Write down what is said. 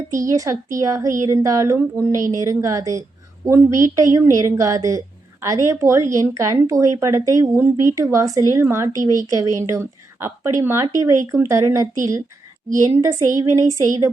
தீய சக்தியாக இருந்தாலும் உன்னை நெருங்காது, உன் வீட்டையும் நெருங்காது. அதேபோல் என் கண் புகைப்படத்தை உன் வீட்டு வாசலில் மாட்டி வைக்க வேண்டும். அப்படி மாட்டி வைக்கும் தருணத்தில் எந்த செய்வினை செய்த.